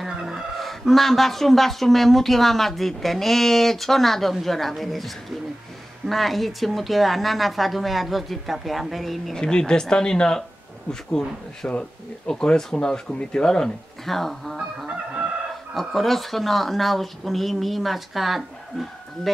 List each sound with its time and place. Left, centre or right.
0.1 s speech: centre
9.4 s speech: centre
14.0 s speech: centre